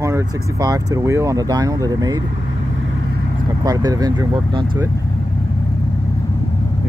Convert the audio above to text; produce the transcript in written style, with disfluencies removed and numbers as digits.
165 to the wheel on the dyno that it made. It's got quite a bit of engine work done to it.